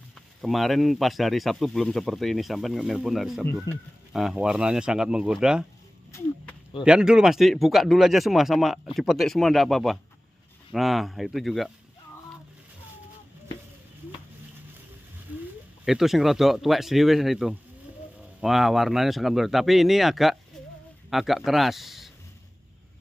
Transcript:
Kemarin pas hari Sabtu belum seperti ini, sampai nelpon hari Sabtu. Nah, warnanya sangat menggoda. Dan dulu Mas, dibuka dulu aja semua, sama dipetik semua enggak apa-apa. Nah, itu juga. Itu sing rada tuwek dhewe itu. Wah, warnanya sangat menggoda. Tapi ini agak keras.